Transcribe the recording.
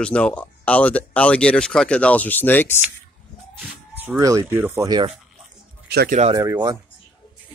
There's no alligators, crocodiles, or snakes. It's really beautiful here. Check it out, everyone.